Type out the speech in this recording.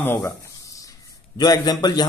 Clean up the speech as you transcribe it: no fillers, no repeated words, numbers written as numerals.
होगा। जो एग्जाम्पल यहां।